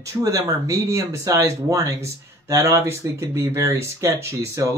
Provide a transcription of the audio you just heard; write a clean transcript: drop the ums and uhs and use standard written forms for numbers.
Two of them are medium-sized warnings. That obviously can be very sketchy. So